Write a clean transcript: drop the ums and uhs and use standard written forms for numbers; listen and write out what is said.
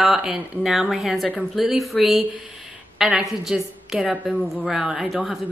And now my hands are completely free and I could just get up and move around. I don't have to